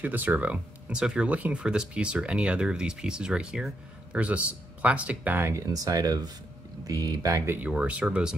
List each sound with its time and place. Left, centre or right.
0.0 s speech: right
5.4 s speech: right
7.4 s speech: right
7.7 s speech: centre